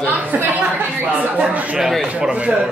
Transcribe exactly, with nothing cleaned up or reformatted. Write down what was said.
Yeah, that's what I'm waiting for.